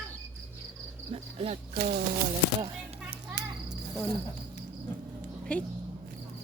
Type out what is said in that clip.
มะละกอแล้วก็ ต้น พริก